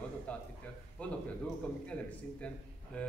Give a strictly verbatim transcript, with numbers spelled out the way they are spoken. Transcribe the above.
Adatátvitel, vannak olyan dolgok, amik elemi szinten.